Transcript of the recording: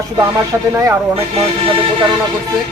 শুধু আমার সাথে নাই, আরো অনেক মানুষের সাথে প্রতারণা করছে।